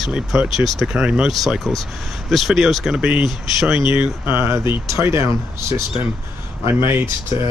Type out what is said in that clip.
Recently purchased to carry motorcycles. This video is going to be showing you the tie-down system I made to